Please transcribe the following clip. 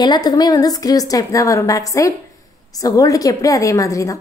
எல்லாத்துக்குமே வந்து screws type தான் வரும் back side. So கோல்டுக்கு எப்படி அதே மாதிரி தான்.